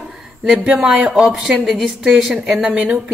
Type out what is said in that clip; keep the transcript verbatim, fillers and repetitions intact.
ലഭ്യമായ option registration എന്ന menu.